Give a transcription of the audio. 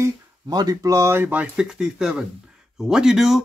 multiplied by 67. So what you do?